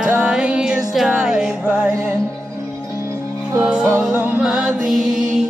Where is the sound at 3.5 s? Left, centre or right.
Centre.